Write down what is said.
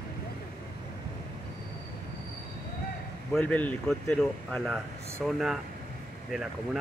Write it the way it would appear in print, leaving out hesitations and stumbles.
Vuelve el helicóptero a la zona de la Comuna.